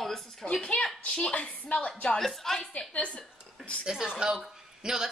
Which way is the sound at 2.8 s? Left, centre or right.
Left.